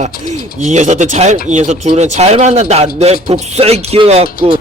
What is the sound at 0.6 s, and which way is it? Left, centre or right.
Speech, right.